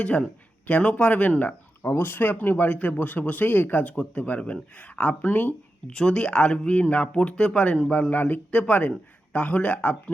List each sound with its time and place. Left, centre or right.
0.0 s speech: left
1.8 s speech: left
2.6 s speech: left
5.9 s speech: centre; by 8.4 s left
8.4 s speech: left